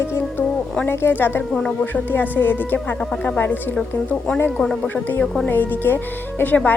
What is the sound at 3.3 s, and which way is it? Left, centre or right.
Speech, left.